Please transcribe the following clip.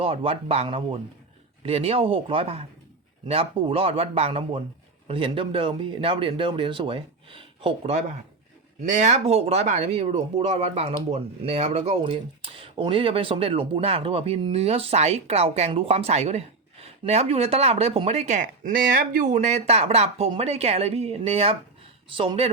รอดวัดบางน้ำวน เหรียญนี้เอา600 บาท นะครับปู่รอดวัดบางน้ำวนเหรียญเดิมๆพี่นะครับเหรียญเดิมเหรียญสวย600 บาท นะครับ600 บาทนะพี่หลวงปู่รอดวัดบางน้ำวนนะครับแล้วก็องค์นี้จะเป็นสมเด็จหลวงปู่นาคด้วยว่าพี่เนื้อใสเกล่าวแกงดูความใสก็ดิ นะครับอยู่ในตลับเลยผมไม่ได้แกะนะครับอยู่ในตลับผมไม่ได้แกะเลยพี่นะครับสมเด็จ